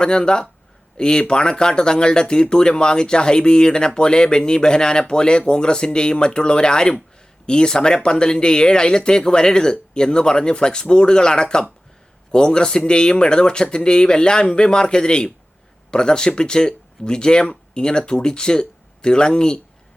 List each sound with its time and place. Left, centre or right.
0.0 s a man's voice: left